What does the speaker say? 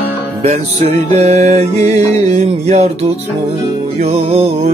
Ben söyleyeyim yar tutmuyor.